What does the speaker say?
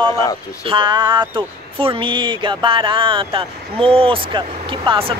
Rato, formiga, barata, mosca, que passa.